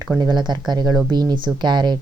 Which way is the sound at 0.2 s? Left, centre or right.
Right.